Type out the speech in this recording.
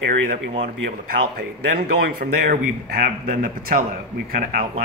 Area that we want to be able to palpate. Then going from there, we have then the patella. We kind of outline.